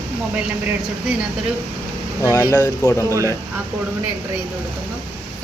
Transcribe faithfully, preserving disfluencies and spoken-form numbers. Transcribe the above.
Mobile number അടിച്ചു കൊടുത്ത് ഇതിനകത്തൊരു ഓ, അല്ല, ഒരു കോഡുണ്ടല്ലേ? ആ കോഡും കൂടെ എന്റർ ചെയ്ത് കൊടുക്കുമ്പോൾ.